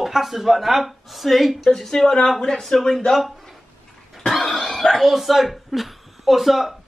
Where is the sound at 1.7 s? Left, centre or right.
Centre.